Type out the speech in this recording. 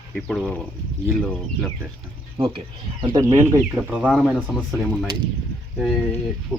ఇప్పుడు ఇల్లు ఫిలప్ చేసినాం. ఓకే, అంటే మెయిన్గా ఇక్కడ ప్రధానమైన సమస్యలు ఏమున్నాయి?